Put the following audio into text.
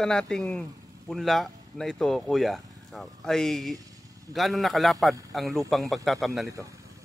Nating punla na ito, kuya, ay gaano nakalapad ang lupang pagtatamnan nito?